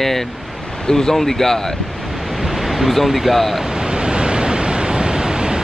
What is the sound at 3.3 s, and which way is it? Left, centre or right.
Speech, centre.